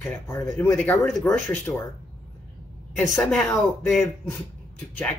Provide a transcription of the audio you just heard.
Cut out part of it. Anyway, they got rid of the grocery store, and somehow they have Jack.